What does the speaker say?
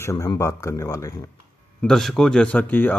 में हम बात करने वाले हैं। दर्शकों, जैसा कि।